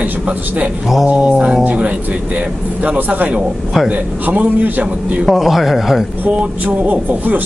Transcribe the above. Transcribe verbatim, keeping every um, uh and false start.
に出発して、さんじぐらいに着いて、であの堺ので、刃物ミュージアムっていう、はいはいはい、包丁をこう付与。